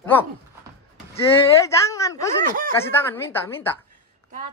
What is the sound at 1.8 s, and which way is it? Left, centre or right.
Speech, centre.